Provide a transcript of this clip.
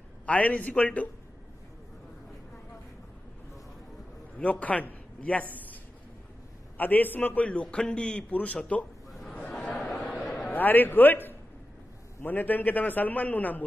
Iron is equal to લોખંડ. Yes. આ દેશમાં કોઈ લોખંડી પુરુષ હતો? Very good. મને તો એમ કે તમે સલમાનનું નામ.